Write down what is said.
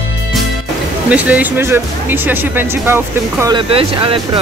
Myśleliśmy, że Misio się będzie bał w tym kole być, ale proszę.